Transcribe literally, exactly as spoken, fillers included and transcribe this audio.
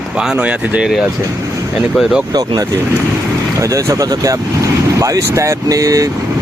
વાહનો અહીંયાથી જઈ રહ્યા છે, એની કોઈ રોકટોક નથી. તમે જોઈ શકો છો કે આ બાવીસ ટાયરની.